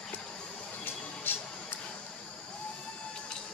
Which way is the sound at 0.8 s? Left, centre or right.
Left.